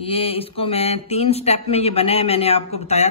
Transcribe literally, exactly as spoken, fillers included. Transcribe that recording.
ये इसको मैं तीन स्टेप में ये बना है, मैंने आपको बताया।